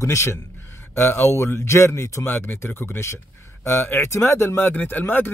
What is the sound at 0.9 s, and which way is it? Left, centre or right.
A man's voice, left.